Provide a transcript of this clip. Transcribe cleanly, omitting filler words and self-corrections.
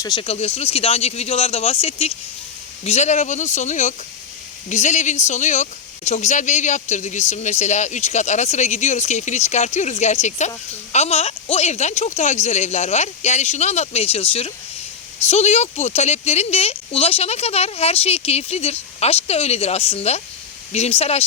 Başa kalıyorsunuz ki daha önceki videolarda bahsettik. Güzel arabanın sonu yok. Güzel evin sonu yok. Çok güzel bir ev yaptırdı Gülsüm mesela. 3 kat, ara sıra gidiyoruz, keyfini çıkartıyoruz gerçekten. Ama o evden çok daha güzel evler var. Yani şunu anlatmaya çalışıyorum. Sonu yok bu taleplerin ve ulaşana kadar her şey keyiflidir. Aşk da öyledir aslında. Birimsel aşk.